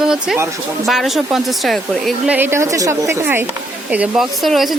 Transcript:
হচ্ছে 1250 টাকা করে। এগুলো এটা হচ্ছে সব থেকে হাই। এই যে বক্সও রয়েছে।